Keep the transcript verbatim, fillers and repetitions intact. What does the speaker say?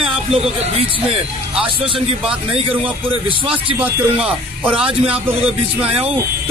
आप लोगों के बीच में आश्वासन की बात नहीं करूंगा, पूरे विश्वास की बात करूंगा। और आज मैं आप लोगों के बीच में आया हूं।